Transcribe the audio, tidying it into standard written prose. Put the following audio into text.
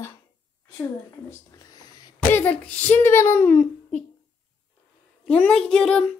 Şurada arkadaşlar. Evet arkadaşlar, şimdi ben onun yanına gidiyorum.